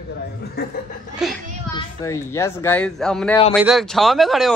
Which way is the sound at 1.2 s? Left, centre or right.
Centre.